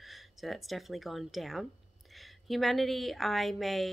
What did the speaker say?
So that's definitely gone down. Humanity, I may